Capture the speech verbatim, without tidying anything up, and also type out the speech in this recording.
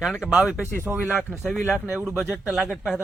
કારણ કે બાવીસ, પચીસ, ચોવીસ લાખ ને છવ્વીસ લાખ ને એવડું બજેટ તો લાગત પાસે.